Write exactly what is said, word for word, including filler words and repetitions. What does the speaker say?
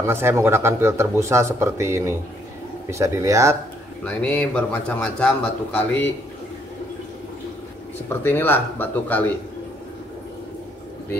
Karena saya menggunakan filter busa seperti ini. Bisa dilihat. Nah, ini bermacam-macam batu kali. Seperti inilah batu kali. Di